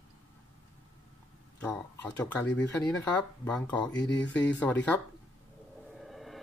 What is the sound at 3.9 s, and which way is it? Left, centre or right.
Speech, left.